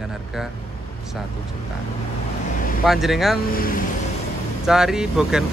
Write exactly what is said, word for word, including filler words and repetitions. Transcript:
Harga satu juta. Panjenengan cari bogen.